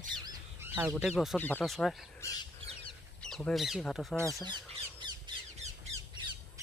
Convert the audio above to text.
আৰু গোটেই গছত ভাটৌ চৰাই, খুবেই বেছি ভাটৌ চৰাই আছে।